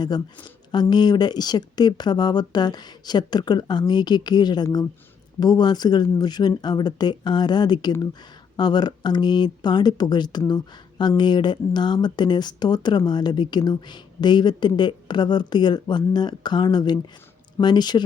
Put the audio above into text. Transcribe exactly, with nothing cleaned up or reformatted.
അങ്ങയുടെ ശക്തിപ്രഭാവത്താൽ ശത്രുക്കൾ അങ്ങേക്ക് കീഴടങ്ങും. ഭൂവാസികൾ മുഴുവൻ അവിടുത്തെ ആരാധിക്കുന്നു. അവർ അങ്ങയെ പാടിപ്പുകഴ്ത്തുന്നു. അങ്ങയുടെ നാമത്തിന് സ്തോത്രമാലപിക്കുന്നു. ദൈവത്തിന്റെ പ്രവൃത്തികൾ വന്നു കാണുവിൻ. മനുഷ്യർ.